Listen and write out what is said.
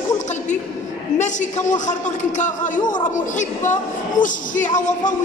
كل قلبي، ماشي كمنخرطه ولكن كغيوره محبة مشجعه وفويه.